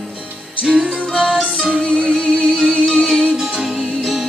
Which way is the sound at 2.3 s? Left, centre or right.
Centre.